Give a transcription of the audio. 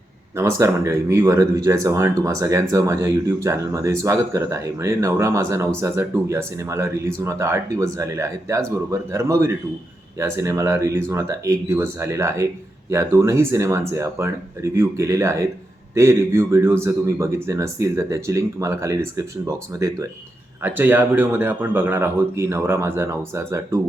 नमस्कार मंडळी, मी वरद विजय चव्हाण तुम्हा सगळ्यांचं माझ्या यूट्यूब चॅनलमध्ये स्वागत करत आहे. म्हणजे नवरा माझा नवसाचा 2 या सिनेमाला रिलीज होऊन आता 8 दिवस झालेले आहेत. त्याचबरोबर धर्मवीर 2 या सिनेमाला रिलीज होऊन आता एक दिवस झालेला आहे. या दोनही सिनेमांचे आपण रिव्ह्यू केलेले आहेत. ते रिव्ह्यू व्हिडिओज जर तुम्ही बघितले नसतील तर त्याची लिंक तुम्हाला खाली डिस्क्रिप्शन बॉक्समध्ये देतोय. आजच्या या व्हिडिओमध्ये आपण बघणार आहोत की नवरा माझा नवसाचा 2.